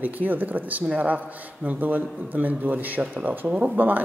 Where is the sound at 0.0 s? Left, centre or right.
Right.